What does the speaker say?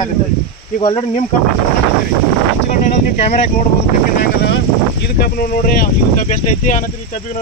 ಈಗ ಆಲ್ರೆಡಿ ನಿಮ್ಮ ಕಬ್ಬು ನೋಡಕತ್ತೀರಿ. ಹೆಚ್ಚು ಕಡಿಮೆ ಏನಾದ್ರು ನೀವು ಕ್ಯಾಮೆರಾಗ ನೋಡ್ಬೋದು ಕಬ್ಬಿನ ಹೆಂಗದ. ಇದು ಕಬ್ಬು ನೋಡ್ರಿ, ಇದು ಕಬ್ಬು ಎಷ್ಟೈತಿ, ಆನಂತರ ಈ ಕಬ್ಬಿಗೆ.